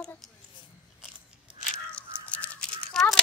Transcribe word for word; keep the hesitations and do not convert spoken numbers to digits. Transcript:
சாப்பிடு.